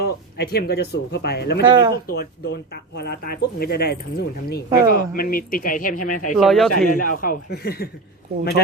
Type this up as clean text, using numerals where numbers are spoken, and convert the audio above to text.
Item ก็จะสูบเข้าไป แล้วมันจะมีพวกตัวโดนตะพอเราตายปุ๊บมันก็จะได้ทำนู่นทำนี่ แล้วก็มันมีติ๊ก item ใช่ไหม item Loyalty แล้วเอาเข้า กู มันจะ